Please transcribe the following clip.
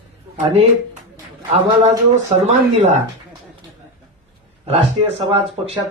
आणि आम्हाला जो सन्मान दिला राष्ट्रीय समाज पक्षात.